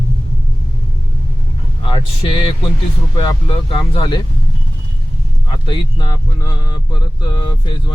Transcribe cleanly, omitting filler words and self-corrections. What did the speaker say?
829 रुपये आपलं काम झाले. आता इथनं आपण परत फेज.